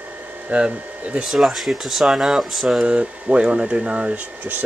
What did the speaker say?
This will ask you to sign out, so what you want to do now is just